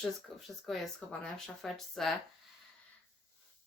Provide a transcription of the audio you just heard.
Wszystko jest schowane w szafeczce.